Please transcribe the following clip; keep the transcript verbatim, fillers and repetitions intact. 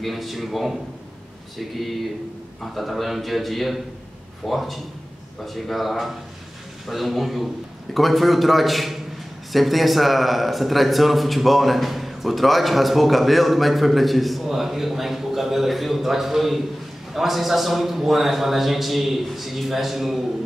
Nesse time bom, sei que nós tá trabalhando dia a dia, forte, para chegar lá e fazer um bom jogo. E como é que foi o trote? Sempre tem essa, essa tradição no futebol, né? O trote, raspou o cabelo, como é que foi pra ti isso? Pô, aqui, como é que ficou o cabelo aqui? O trote foi... É uma sensação muito boa, né? Quando a gente se diverte no,